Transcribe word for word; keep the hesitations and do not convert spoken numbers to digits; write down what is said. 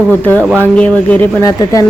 होतं, वांगे वगैरे, पण आता त्यांना.